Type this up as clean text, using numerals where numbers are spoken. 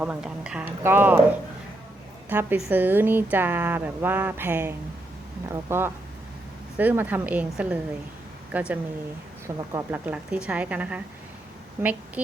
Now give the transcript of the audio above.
เหมือนกันค่ะ ก็ ถ้าไปซื้อนี่จะแบบว่าแพง เราก็ ซื้อมาทำเองซะเลย ก็จะมีส่วนประกอบหลักๆที่ใช้กันนะคะ แม็กก